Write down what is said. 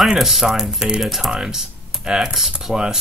Minus sine theta times x plus